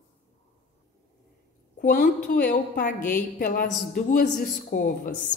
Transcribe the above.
Quanto eu paguei pelas duas escovas?